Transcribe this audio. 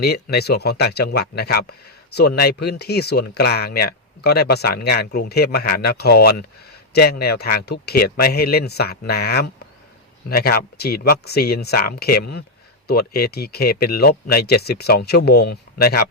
นี้ในส่วนของต่างจังหวัดนะครับ ส่วนในพื้นที่ส่วนกลางเนี่ยก็ได้ประสานงานกรุงเทพมหานคร แจ้งแนวทางทุกเขตไม่ให้เล่นสาดน้ำ นะครับ ฉีดวัคซีน 3 เข็ม ตรวจ ATK เป็นลบใน 72 ชั่วโมงนะครับ